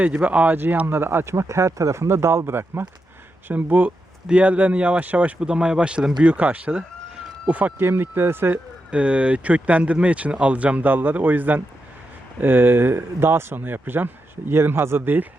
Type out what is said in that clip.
Gibi ağacı yanları açmak, her tarafında dal bırakmak. Şimdi bu diğerlerini yavaş yavaş budamaya başladım. Büyük ağaçları. Ufak gemlikleri ise köklendirme için alacağım dalları. O yüzden daha sonra yapacağım. Yerim hazır değil.